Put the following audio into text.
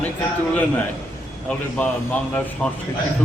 অনেকে তুলে নেয়, তাহলে বাংলার সংস্কৃতি।